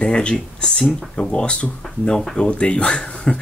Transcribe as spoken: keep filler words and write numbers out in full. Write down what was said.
Ideia de sim, eu gosto, não, eu odeio.